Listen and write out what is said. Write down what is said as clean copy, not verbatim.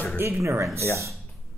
Ignorance.